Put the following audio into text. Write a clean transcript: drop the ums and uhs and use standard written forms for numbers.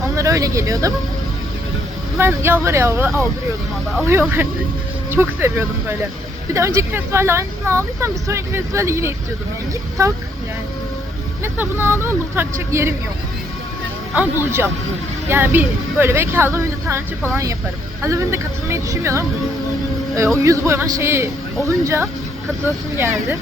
Onlara öyle geliyordu ama ben yalvara yalvara aldırıyordum valla. Alıyorlardı. Çok seviyordum böyle. Bir de önceki festivalde aynısını aldıysam bir sonraki festivalde yine istiyordum. Yani git tak yani. Mesela bunu aldım ama bunu takacak yerim yok. Ama bulacağım. Yani bir böyle belki Halloween'de tanrıça falan yaparım. Halloween'de katılmayı düşünmüyordum ama o yüz boyama şeyi olunca katılasım geldi.